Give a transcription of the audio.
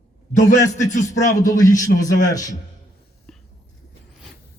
Довести цю справу до логічного завершення.